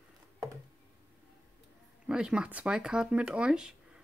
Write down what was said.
Weil ich mache zwei Karten mit euch.